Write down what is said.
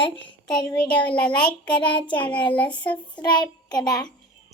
तर व्हिडिओला लाईक करा, चॅनलला सबस्क्राईब करा.